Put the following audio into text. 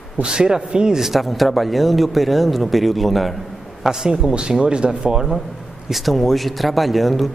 Os serafins estavam trabalhando e operando no período lunar, assim como os senhores da forma estão hoje trabalhando.